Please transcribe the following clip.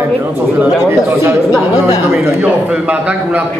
Non so se l'avete detto, meno, io ho fermato anche un attimo.